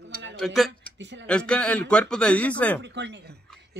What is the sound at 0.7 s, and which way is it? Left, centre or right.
Speech, right.